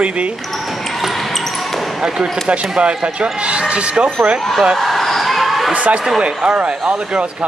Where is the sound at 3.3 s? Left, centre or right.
Right.